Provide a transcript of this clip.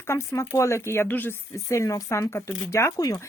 Смаколики. Я дуже сильно, Оксанка, тобі дякую.